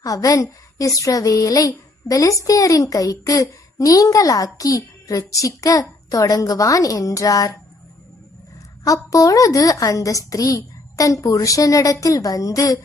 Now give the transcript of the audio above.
அவன் இஸ்ரவேலை பெலிஸ்தியரின் கைக்கு நீங்கலாக்கி இரட்சிக்க தொடங்குவான் என்றார். அப்பொழுது அந்த ஸ்திரீ தன் புருஷனிடத்தில் வந்து,